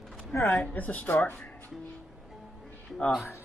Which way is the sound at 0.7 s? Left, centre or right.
Left.